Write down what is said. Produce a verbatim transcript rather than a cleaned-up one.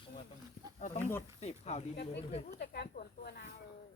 เราต้องเสพข่าวดี แต่นี่คือผู้จัดการส่วนตัวนางเลย